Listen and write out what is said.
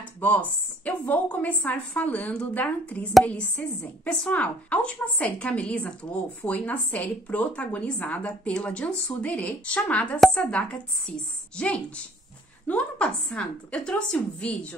Boss, eu vou começar falando da atriz Melis Sezen. Pessoal, a última série que a Melis atuou foi na série protagonizada pela Cansu Dere, chamada Sadakatsiz. Gente, no ano passado, eu trouxe um vídeo